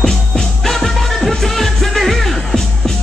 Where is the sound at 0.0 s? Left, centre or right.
Centre.